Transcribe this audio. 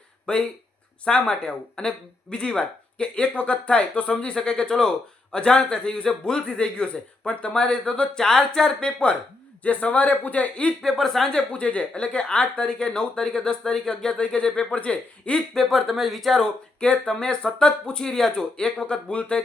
ભાઈ, શા માટે આવું? અને બીજી વાત કે એક વખત થાય તો સમજી શકાય કે ચલો અજાણતા થઈ ગયું છે, ભૂલથી થઈ ગયું છે, પણ તમારે તો ચાર ચાર પેપર જે સવારે પૂછે એ જ પેપર સાંજે પૂછે છે. એટલે કે 8 તારીખે, 9 તારીખે, 10 તારીખે, 11 તારીખે જે પેપર છે એ જ પેપર તમે વિચારો કે તમે સતત પૂછી રહ્યા છો. એક વખત ભૂલ થઈ.